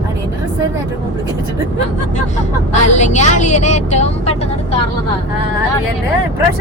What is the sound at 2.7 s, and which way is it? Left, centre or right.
Speech, left.